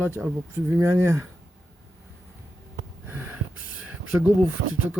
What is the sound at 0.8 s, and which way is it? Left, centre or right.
Speech, right.